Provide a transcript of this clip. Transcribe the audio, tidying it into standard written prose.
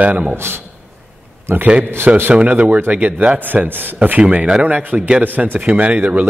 Animals. Okay? So in other words, I get that sense of humane. I don't actually get a sense of humanity that relates.